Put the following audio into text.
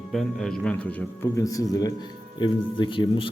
Ben Ercüment Hoca. Bugün sizlere evinizdeki.